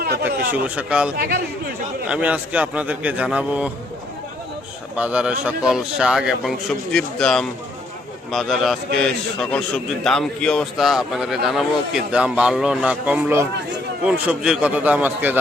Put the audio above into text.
থেকে শুভ সকাল। আমি আজকে আপনাদেরকে জানাবো বাজারে সকল শাক এবং সবজির দাম। বাজারে আজকে সকল সবজির দাম কি অবস্থা আপনাদেরকে জানাবো, কি দাম বাড়লো না কমলো, কোন সবজির কত দাম আজকে।